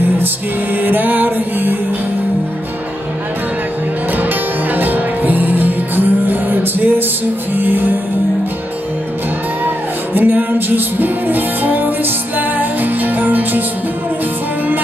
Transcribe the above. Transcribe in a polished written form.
Let's get out of here. We could disappear. And I'm just ready for this life. I'm just ready for my.